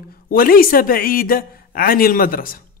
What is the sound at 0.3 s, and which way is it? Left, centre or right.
A man's voice, left.